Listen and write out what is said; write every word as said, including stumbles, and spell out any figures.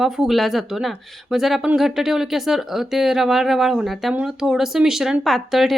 फुगला जातो ना. मग जर आपण घट्ट ठेवलं की असं ते रवाळ रवाळ होणार, त्यामुळं थोडंसं मिश्रण पातळ ठेव.